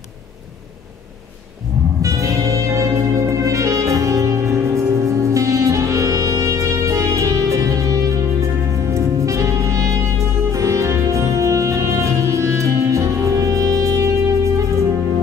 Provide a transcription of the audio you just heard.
(no speech)